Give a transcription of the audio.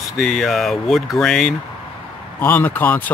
The wood grain on the console.